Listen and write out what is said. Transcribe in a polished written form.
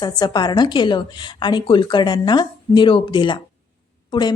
पारणं केलं आणि कुलकर्ण्यांना निरोप दिला. पुढे.